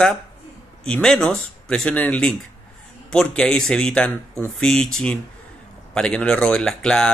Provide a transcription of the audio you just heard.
Y menos presionen el link, porque ahí se evitan un phishing para que no le roben las claves.